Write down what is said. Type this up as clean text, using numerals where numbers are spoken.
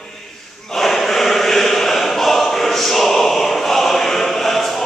Byker Hill and Walker Shore, Collier.